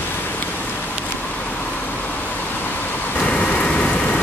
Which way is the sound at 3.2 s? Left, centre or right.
Left.